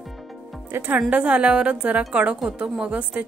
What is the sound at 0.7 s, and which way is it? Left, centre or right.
Speech, right.